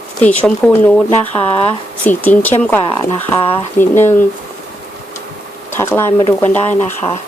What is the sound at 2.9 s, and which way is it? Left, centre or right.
Speech, centre.